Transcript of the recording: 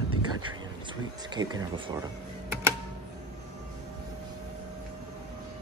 The Country Inn Suites, Cape Canaveral, Florida.